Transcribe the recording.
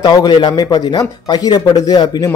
தகவல்கள் எல்லாமே பார்த்தீங்கன்னா பகிரப்படுது அப்படின்னு.